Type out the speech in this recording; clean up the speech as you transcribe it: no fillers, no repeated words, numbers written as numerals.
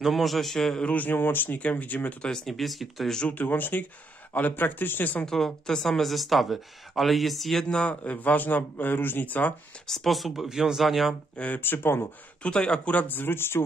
No może się różnią łącznikiem, widzimy tutaj jest niebieski, tutaj jest żółty łącznik, ale praktycznie są to te same zestawy. Ale jest jedna ważna różnica, sposób wiązania przyponu. Tutaj akurat zwróćcie